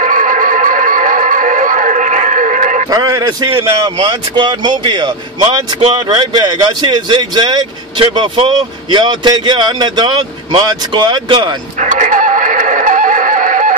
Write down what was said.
All right, I see you now. Mod Squad Mobile. Mod Squad right back. I see a zigzag, 444. Y'all take care on the dog. Mod Squad gone.